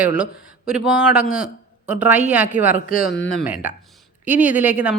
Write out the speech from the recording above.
ഉള്ളൂ. ഒരുപാടങ്ങ് ഡ്രൈ ആക്കി വറുക്കുക ഒന്നും വേണ്ട. ഇനി ഇതിലേക്ക് നമ്മൾ